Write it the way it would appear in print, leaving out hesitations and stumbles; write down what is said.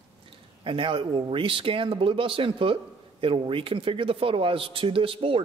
And now it will rescan the BlueBus input. It'll reconfigure the photo eyes to this board.